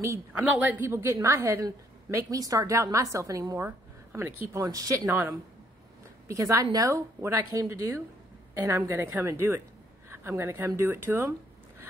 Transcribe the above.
I'm not letting people get in my head and make me start doubting myself anymore. I'm going to keep on shitting on them because I know what I came to do, and I'm going to come and do it. I'm going to come do it to them.